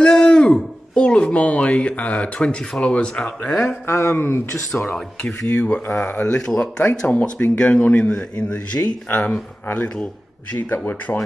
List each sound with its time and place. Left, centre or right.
0.0 s speech: centre
3.8 s speech: left
4.8 s speech: centre
5.5 s speech: left
11.1 s speech: left